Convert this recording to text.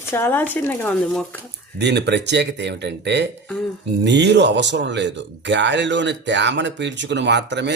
చాలా చిన్నగా ఉంది మొక్క. దీని ప్రత్యేకత ఏమిటంటే నీరు అవసరం లేదు, గాలిలోని తేమను పీల్చుకుని మాత్రమే.